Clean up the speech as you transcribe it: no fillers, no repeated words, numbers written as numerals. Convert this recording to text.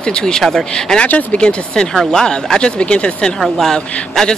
To each other, and I just began to send her love. I just began to send her love. I just